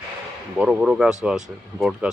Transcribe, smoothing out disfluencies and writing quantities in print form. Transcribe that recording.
বড় বড় গাছও আছে, বট গাছ।